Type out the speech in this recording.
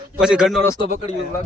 પછી ઘરનો રસ્તો પકડ્યો.